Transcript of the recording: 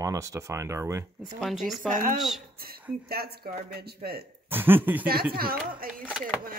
Want us to find, are we? The spongy sponge. Oh, that's garbage, but that's how I used to when.